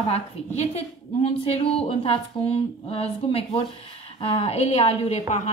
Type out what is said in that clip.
Հավաքվի։ Եթե հունցելու ընթացքում զգում եք, որ էլի ալյուր է։